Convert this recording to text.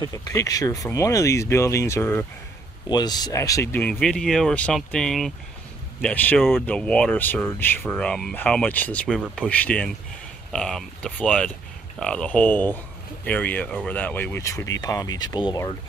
Took a picture from one of these buildings or was actually doing video or something that showed the water surge for how much this river pushed in to flood the whole area over that way, which would be Palm Beach Boulevard.